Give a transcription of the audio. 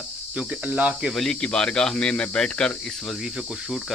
क्योंकि अल्लाह के वली की बारगाह में मैं बैठकर इस वजीफ़े को शूट कर।